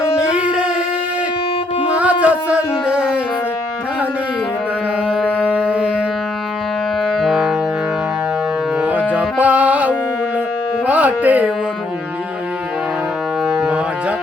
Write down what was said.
तुम्ही रे, माझा संदेश ध्यानी धरा रे. माझ्या पाऊल वाटेवरून, माझ्या.